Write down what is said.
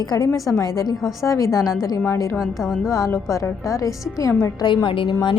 ಕಡಿಮೆ ಸಮಯದಲ್ಲಿ ಹೊಸ ವಿಧಾನದಲ್ಲಿ ಮಾಡಿರುವಂಥ ಒಂದು ಆಲೂ ಪರೋಟ ರೆಸಿಪಿಯೊಮ್ಮೆ ಟ್ರೈ ಮಾಡಿ ನಿಮ್ಮ.